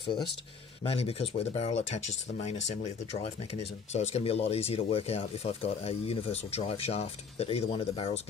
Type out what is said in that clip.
First, mainly because where the barrel attaches to the main assembly of the drive mechanism. So it's going to be a lot easier to work out if I've got a universal drive shaft that either one of the barrels can